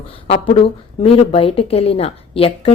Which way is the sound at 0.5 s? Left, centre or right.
Left.